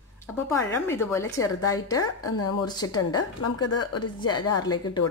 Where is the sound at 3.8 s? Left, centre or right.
Left.